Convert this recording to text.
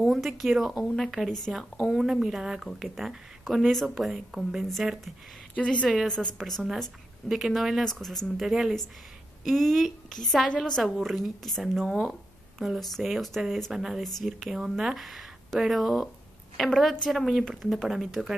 Un te quiero o una caricia o una mirada coqueta, con eso pueden convencerte. Yo sí soy de esas personas de que no ven las cosas materiales. Y quizá ya los aburrí, quizá no, no lo sé, ustedes van a decir qué onda, pero en verdad sí era muy importante para mí tocar.